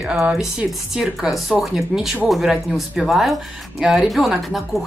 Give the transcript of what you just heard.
Висит стирка, сохнет, ничего убирать не успеваю. Ребенок на кухне.